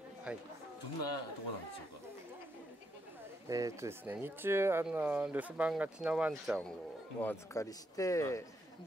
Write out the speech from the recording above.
はい。どんなとこなんでしょうか。ですね、日中留守番がちなワンちゃんをお預かりして、